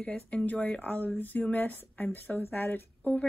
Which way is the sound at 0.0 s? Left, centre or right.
Left.